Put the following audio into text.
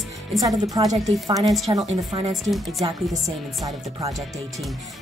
Inside of the Project A Finance channel in the finance team, exactly the same inside of the Project A team.